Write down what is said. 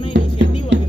Una iniciativa que